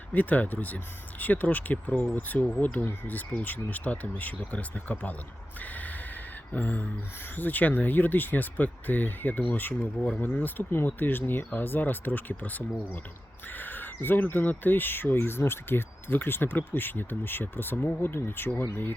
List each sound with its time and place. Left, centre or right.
0.1 s speech: left
5.5 s snort: left
6.5 s speech: left